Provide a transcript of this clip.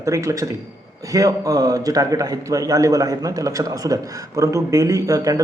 तर एक लक्षात येईल. हे जे टार्गेट आहेत किंवा या लेवल आहेत ना, त्या लक्षात असू द्यात, परंतु डेली कॅन्डल.